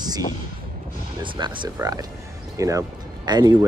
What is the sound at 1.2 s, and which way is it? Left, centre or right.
Speech, centre.